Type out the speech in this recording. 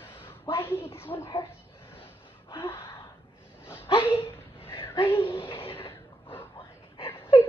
Why this one hurts? Why? Why? Why?